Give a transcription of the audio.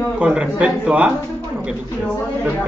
Con respecto a lo que tú quieras.